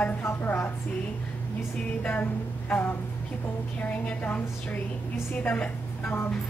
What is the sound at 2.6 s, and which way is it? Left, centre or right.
A woman's voice, left.